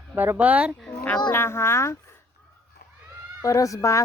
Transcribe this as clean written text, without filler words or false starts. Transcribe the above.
बरोबर? आपला हा परसबाग.